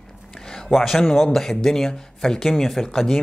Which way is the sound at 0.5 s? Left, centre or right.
Centre.